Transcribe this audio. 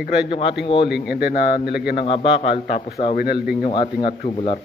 Grind yung ating walling and then nilagyan ng bakal, tapos winelding yung ating tubular.